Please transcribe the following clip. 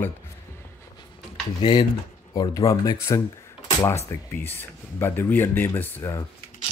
It vane or drum mixing plastic piece, but the real name is.